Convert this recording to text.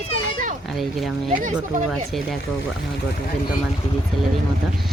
আর এই গ্রামে গটু আছে, দেখো আমার গটু কিন্তু আমার দিদি ছেলেরই মতো।